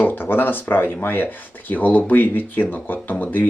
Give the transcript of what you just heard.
Жовта. Вона насправді має такий голубий відтінок. От тому дивіться.